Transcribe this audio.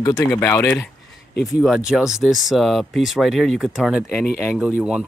Good thing about it, if you adjust this piece right here, you could turn it any angle you want.